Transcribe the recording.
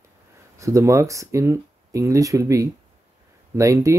So the marks in English will be 19.